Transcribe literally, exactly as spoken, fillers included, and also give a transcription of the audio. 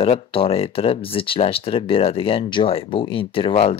Toraytirib, zichlashtirib beradigan joy. Bu interval.